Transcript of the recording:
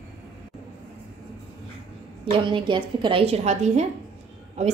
ये हमने गैस पे कढ़ाई चढ़ा दी है। अब।